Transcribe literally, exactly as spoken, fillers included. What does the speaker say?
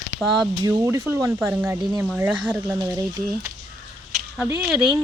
பா, beautiful one பாருங்கள். Adenium அழகாக இருக்குல்ல அந்த வெரைட்டி. அப்படியே ரெயின்.